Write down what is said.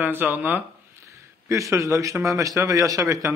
Dayanacağına, bir sözlə 3 nömrəli məktəbə və yaşayış obyektlərinə.